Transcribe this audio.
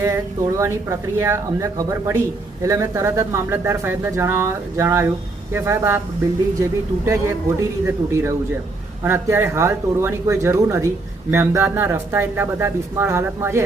તોડવાની પ્રક્રિયા અમને ખબર પડી એટલે મેં તરત જ મામલતદાર સાહેબને જણાવ્યું કે સાહેબ, આ બિલ્ડિંગ જે બી તૂટે છે એ ખોટી રીતે તૂટી રહ્યું છે અને અત્યારે હાલ તોડવાની કોઈ જરૂર નથી. મહેમદાવાદના રસ્તા એટલા બધા બિસ્માર હાલતમાં છે.